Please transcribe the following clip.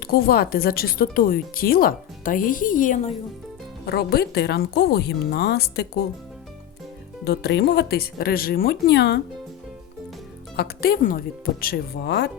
Слідкувати за чистотою тіла та гігієною, робити ранкову гімнастику, дотримуватись режиму дня, активно відпочивати.